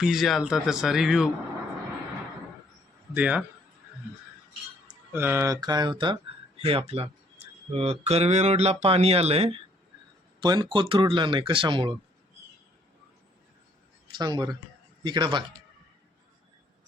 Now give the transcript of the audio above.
PJ आलता त्याचा review द्या. काय होता हे आपला कर्वे रोडला पाणी आलंय पण कोथरूडला नाही, कशामुळं सांग बरं. इकडं बघ.